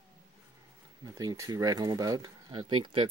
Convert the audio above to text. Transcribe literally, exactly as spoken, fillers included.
Nothing to write home about. I think that.